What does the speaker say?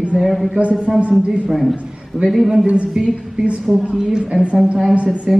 There because it's something different. We live in this big, peaceful Kyiv, and sometimes it seems